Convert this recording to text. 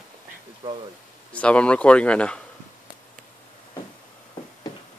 It's probably like Stop, I'm recording right now.